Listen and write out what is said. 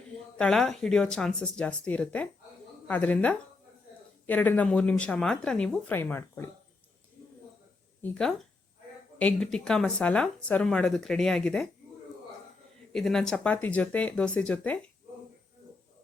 ತಳ ಹಿಡಿಯೋ ಚಾನ್ಸಸ್ ಜಾಸ್ತಿ ಇರುತ್ತೆ. ಆದ್ದರಿಂದ 2ರಿಂದ 3 ನಿಮಿಷ ಮಾತ್ರ ನೀವು ಫ್ರೈ ಮಾಡ್ಕೊಳ್ಳಿ. ಈಗ ಎಗ್ ಟಿಕ್ಕಾ ಮಸಾಲ ಸರ್ವ್ ಮಾಡೋದಕ್ಕೆ ರೆಡಿಯಾಗಿದೆ. ಇದನ್ನು ಚಪಾತಿ ಜೊತೆ, ದೋಸೆ ಜೊತೆ.